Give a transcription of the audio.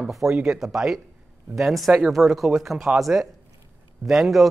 Before you get the bite, then set your vertical with composite, then go